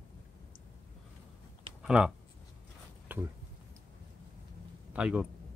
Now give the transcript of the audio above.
하나, 둘. 아, 이거.